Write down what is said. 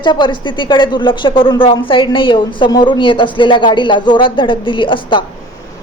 परिस्थितीकडे दुर्लक्ष करून रॉंग साईडने येऊन समोरून येत असलेल्या गाडीला जोरात धडक दिली असता.